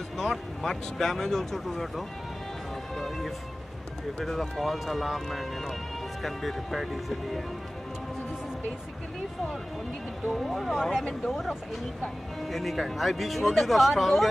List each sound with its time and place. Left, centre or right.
0.2 s speech: centre
10.3 s speech: centre